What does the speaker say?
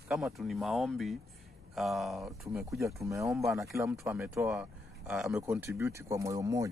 Kama tu ni maombi, tumekuja tumeomba na kila mtu ametoa, amecontribute kwa moyo mmoja.